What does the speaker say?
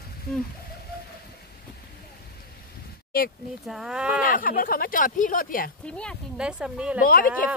เอกนี่จ้า เมื่อหน้าขับรถเขามาจอดพี่รถเพีย ที่เมียกิน ได้ส่ำนี้ละจ้า บ่ไปเก็บ